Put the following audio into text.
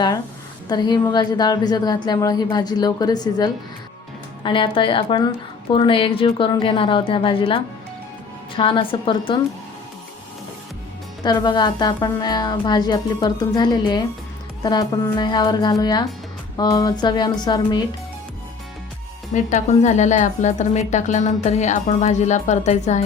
डाळ. तर ही मुगाची डाळ भिजत घातल्यामुळं ही भाजी लवकरच शिजेल. आणि आता आपण पूर्ण एकजीव करून घेणार आहोत ह्या भाजीला छान असं परतून. तर बघा, आता आपण भाजी आपली परतून झालेली आहे. तर आपण ह्यावर घालूया चवीनुसार मीठ. मीठ टाकून झालेलं आहे आपलं. तर मीठ टाकल्यानंतर हे आपण भाजीला परतायचं आहे.